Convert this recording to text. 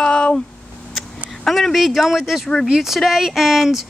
I'm going to be done with this review today, and